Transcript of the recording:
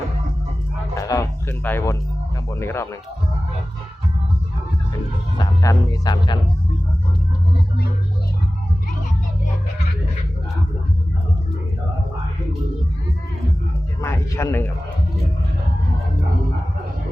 แล้วก็ขึ้นไปบนข้างบนอีกรอบหนึ่ง เป็นสามชั้นมีสามชั้น มาอีกชั้นหนึ่งครับ